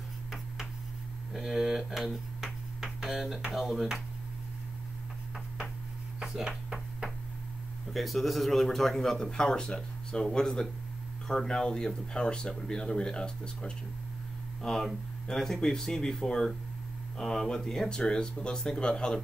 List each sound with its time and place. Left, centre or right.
1.3 s speech: centre
6.2 s a sound: centre
7.9 s speech: centre